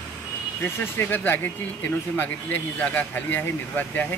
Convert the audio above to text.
63 एकर जागेची NOC मागितली आहे. ही जागा खाली आहे, निर्बाध्य आहे.